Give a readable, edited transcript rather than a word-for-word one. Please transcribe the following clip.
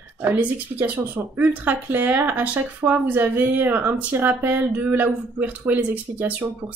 Les explications sont ultra claires. À chaque fois, vous avez un petit rappel de là où vous pouvez retrouver les explications pour